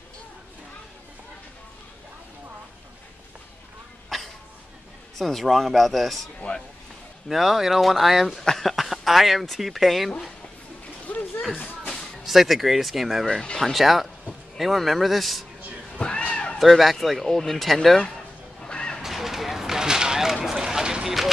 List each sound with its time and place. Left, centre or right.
4.1 s cough: centre
5.1 s speech: centre
6.5 s speech: left
7.2 s speech: centre
11.1 s a sound: left
11.8 s music: centre
12.3 s speech: centre
13.2 s speech: centre
13.6 s speech: centre
16.0 s a sound: centre
16.5 s speech: centre
18.6 s a sound: centre
19.0 s a sound: centre